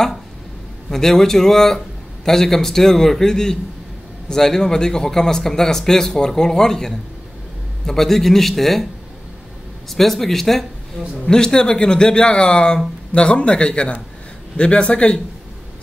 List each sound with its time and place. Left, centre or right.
0.8 s a man's voice: centre
9.8 s a man's voice: centre
11.2 s speech: centre